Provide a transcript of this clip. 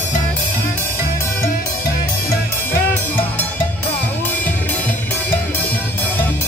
(no speech)